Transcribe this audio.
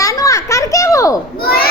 આનો આકાર કેવો?